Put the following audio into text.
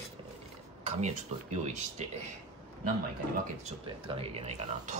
紙をちょっと用意して、何枚かに分けてちょっとやっていかなきゃいけないかなと。